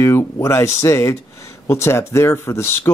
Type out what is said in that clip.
What I saved. We'll tap there for the skull.